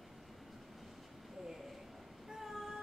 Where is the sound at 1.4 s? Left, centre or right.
Centre.